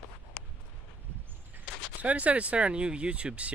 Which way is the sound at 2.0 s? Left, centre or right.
Right.